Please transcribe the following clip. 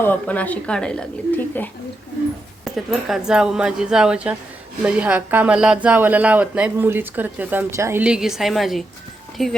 पण अशी काढायला लागली. ठीक आहे. करतात बरं का जावं माझी जावाच्या म्हणजे हा कामाला जावाला लावत नाहीत, मुलीच करतात आमच्या. ही लेगीस आहे माझी. ठीक आहे.